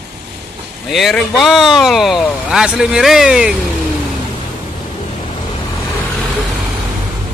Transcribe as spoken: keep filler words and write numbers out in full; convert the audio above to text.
Miring bol, asli miring.